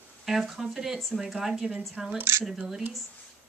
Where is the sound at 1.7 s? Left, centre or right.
Centre.